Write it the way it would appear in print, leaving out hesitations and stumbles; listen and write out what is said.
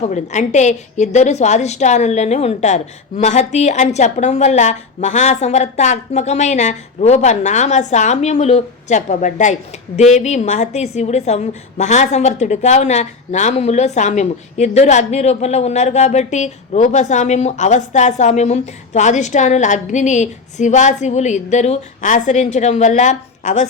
చెప్పబడింది. అంటే ఇద్దరు స్వాధిష్టానంలోనే ఉంటారు. మహతి అని చెప్పడం వల్ల మహాసంవర్తాత్మకమైన రూపనామ సామ్యములు చెప్పబడ్డాయి. దేవి మహతి శివుడు మహాసంవర్తుడు కావున నామములో సామ్యము. ఇద్దరు అగ్ని రూపంలో ఉన్నారు కాబట్టి రూప సామ్యము, అవస్థా సామ్యము. స్వాధిష్టానుల అగ్నిని శివాశివులు ఇద్దరు ఆశ్రయించడం వల్ల.